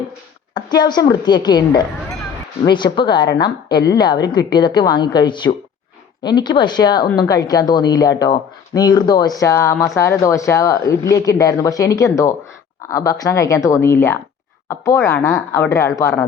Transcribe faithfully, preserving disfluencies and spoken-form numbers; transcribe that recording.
അത്യാവശ്യം വൃത്തിയൊക്കെ ഉണ്ട്. വിശപ്പ് കാരണം എല്ലാവരും കിട്ടിയതൊക്കെ വാങ്ങിക്കഴിച്ചു. എനിക്ക് പക്ഷേ ഒന്നും കഴിക്കാൻ തോന്നിയില്ല കേട്ടോ. നീർദോശ, മസാല ദോശ, ഇഡ്ഡലിയൊക്കെ ഉണ്ടായിരുന്നു. പക്ഷേ എനിക്കെന്തോ ഭക്ഷണം കഴിക്കാൻ തോന്നിയില്ല. അപ്പോഴാണ് അവിടെ ഒരാൾ പറഞ്ഞത്.